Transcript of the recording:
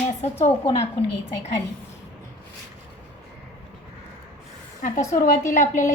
असं चौकोन आखून घ्यायचं आहे खाली. आता सुरुवातीला आपल्याला.